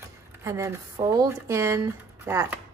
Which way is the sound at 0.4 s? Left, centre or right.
Centre.